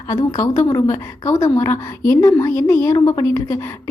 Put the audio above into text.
அதுவும் கௌதம் ரொம்ப கௌதம் வரான். என்னம்மா என்ன ஏன் ரொம்ப பண்ணிட்டு இருக்க?